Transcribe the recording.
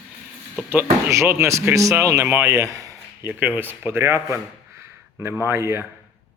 Тобто жодне з крісел не має якихось подряпин, немає.